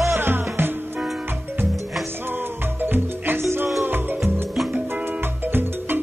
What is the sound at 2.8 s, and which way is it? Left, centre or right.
Music, right.